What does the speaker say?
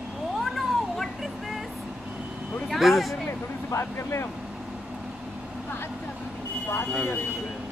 Oh no, what is this? थोड़ी सी बात कर ले, थोड़ी सी बात कर ले हम। बात नहीं।